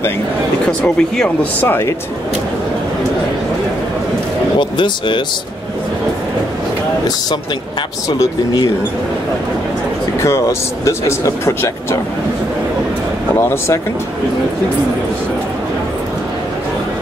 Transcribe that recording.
Thing, because over here on the side, what this is, is something absolutely new, because this is a projector. Hold on a second.